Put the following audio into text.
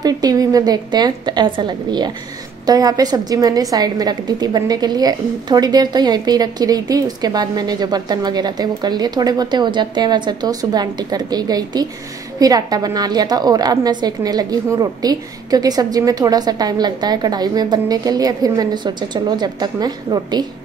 फिर टीवी में देखते हैं तो ऐसा लग रही है। तो यहाँ पे सब्जी मैंने साइड में रख दी थी बनने के लिए, थोड़ी देर तो यहीं पे ही रखी रही थी। उसके बाद मैंने जो बर्तन वगैरह थे वो कर लिए, थोड़े बहुत हो जाते हैं वैसे तो, सुबह आंटी करके ही गई थी। फिर आटा बना लिया था और अब मैं सेकने लगी हूँ रोटी, क्योंकि सब्जी में थोड़ा सा टाइम लगता है कढ़ाई में बनने के लिए। फिर मैंने सोचा चलो जब तक मैं रोटी